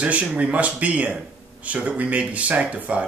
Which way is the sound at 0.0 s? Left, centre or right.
Centre.